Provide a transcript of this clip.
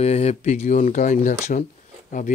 ये है पिगियन का इंडक्शन। अभी।